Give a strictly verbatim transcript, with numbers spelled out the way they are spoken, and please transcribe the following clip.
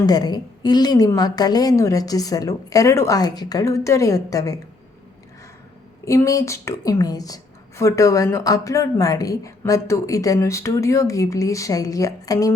ಅಂದರೆ ಇಲ್ಲಿ ನಿಮ್ಮ ಕಲೆಯನ್ನು ರಚಿಸಲು ಎರಡು ಆಯ್ಕೆಗಳು ದೊರೆಯುತ್ತವೆ. Image to image, ಫೋಟೋವನ್ನು ಅಪ್ಲೋಡ್ ಮಾಡಿ ಮತ್ತು ಇದನ್ನು ಸ್ಟುಡಿಯೋ ಗಿಬ್ಲಿ ಶೈಲಿಯ ಅನಿಮೇ.